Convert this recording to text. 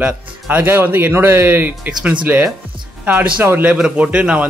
அதுக்காக வந்து என்னோடய எக்ஸ்பென்ஸில் அடிஷ்னலாக ஒரு லேபரை போட்டு நான்.